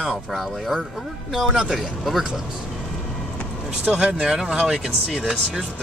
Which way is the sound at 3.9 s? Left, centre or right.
Right.